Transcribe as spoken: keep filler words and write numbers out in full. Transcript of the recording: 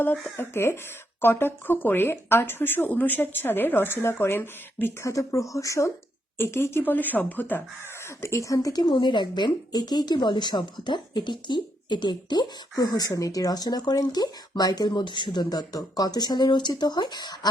কটাক্ষ করে আঠারোশো উনষাট সালে রচনা করেন বিখ্যাত প্রহসন একেই কি বলে সভ্যতা। তো এখান থেকে মনে রাখবেন, একেই কি বলে সভ্যতা, এটি কি? এটি একটি প্রহসন। এটি রচনা করেন কি? মাইকেল মধুসূদন দত্ত। কত সালে রচিত হয়?